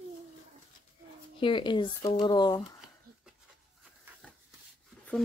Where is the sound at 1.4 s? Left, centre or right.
Left.